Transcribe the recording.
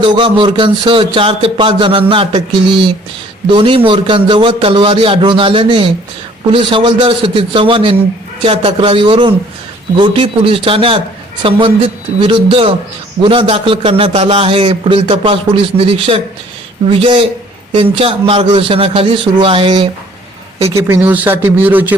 दोघा म्होरक्यांसह 4 ते 5 जणांना अटक केली. दोन्ही म्होरक्यांजवळ तलवारी आढळून आल्याने पोलीस हवालदार सतीश चव्हाण यांच्या तक्रारीवरून घोटी पोलीस ठाण्यात संबंधित विरुद्ध गुन्हा दाखल करण्यात आला आहे. पुढील तपास पोलीस निरीक्षक विजय यांच्या मार्गदर्शनाखाली सुरू आहे. एकेपी न्यूजसाठी ब्युरोचे.